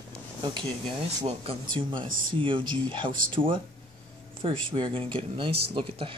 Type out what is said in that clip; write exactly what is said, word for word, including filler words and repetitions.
Okay guys, welcome to my C O G house tour. First, we are gonna get a nice look at the